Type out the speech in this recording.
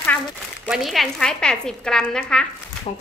ค่ะวันนี้การใช้ 80 กรัมนะคะของ